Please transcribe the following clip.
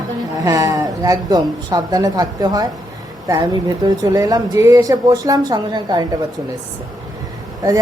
হ্যাঁ, একদম সাবধানে থাকতে হয়। তাই আমি ভেতরে চলে এলাম, যে এসে বসলাম সঙ্গে সঙ্গে কারেন্ট আবার চলে এসেছে। তাই।